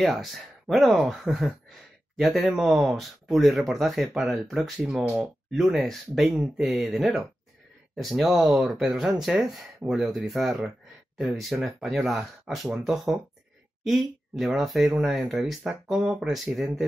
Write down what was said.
Días. Bueno, ya tenemos publirreportaje para el próximo lunes 20 de enero. El señor Pedro Sánchez vuelve a utilizar Televisión Española a su antojo y le van a hacer una entrevista como presidente.